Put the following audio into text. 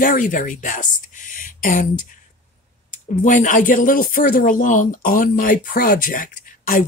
Very, very best. And when I get a little further along on my project, I